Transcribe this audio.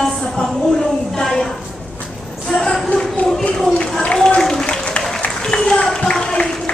Sa Pangulong Daya. Sa 37 taon, tila ba ay